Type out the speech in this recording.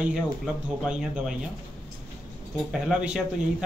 है, उपलब्ध हो पाई हैं दवाइयाँ। तो पहला विषय तो यही था।